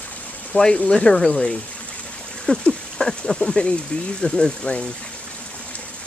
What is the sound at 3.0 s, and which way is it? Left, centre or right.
Speech, centre.